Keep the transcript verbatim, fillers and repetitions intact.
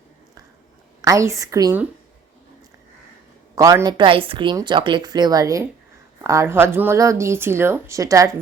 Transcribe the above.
Ice cream, Cornetto ice cream chocolate ফ্লেভারের, আর হজমোলাও দিয়েছিল, সেটা।